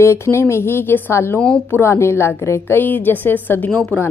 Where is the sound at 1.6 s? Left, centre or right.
Left.